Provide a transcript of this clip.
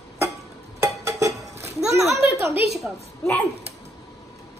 Dan de andere kant, deze kant. Nee.